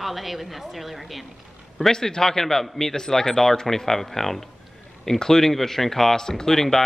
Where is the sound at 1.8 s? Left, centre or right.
Centre.